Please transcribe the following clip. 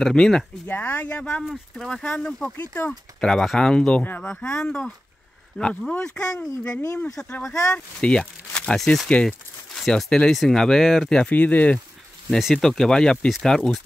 Termina. Ya vamos trabajando un poquito. Trabajando. Trabajando. Nos buscan y venimos a trabajar. Tía, así es que si a usted le dicen, a ver, tía Fide, necesito que vaya a piscar, usted.